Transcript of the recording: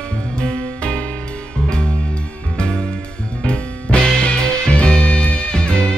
(no speech)